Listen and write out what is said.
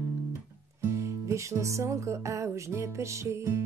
Vyšlo slnko a už neprší.